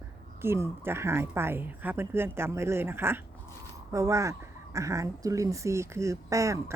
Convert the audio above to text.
กลิ่นจะหายไปค่ะเพื่อนๆจำไว้เลยนะคะ เพราะว่าอาหารจุลินทรีย์คือแป้ง